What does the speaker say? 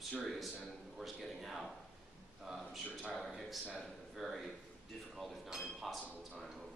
Serious, and of course getting out. I'm sure Tyler Hicks had a very difficult, if not impossible, time over.